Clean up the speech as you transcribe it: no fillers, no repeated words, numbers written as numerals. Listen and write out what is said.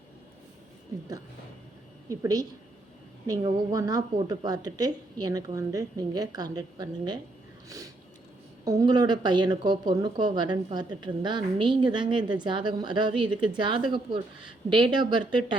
இதுதான். இப்படி நீங்கள் ஒவ்வொன்றா போட்டு பார்த்துட்டு எனக்கு வந்து நீங்கள் காண்டாக்ட் பண்ணுங்கள். உங்களோட பையனுக்கோ பொண்ணுக்கோ வரன் பார்த்துட்டு இருந்தால் நீங்கள் தாங்க இந்த ஜாதகம், அதாவது இதுக்கு ஜாதக date of birth.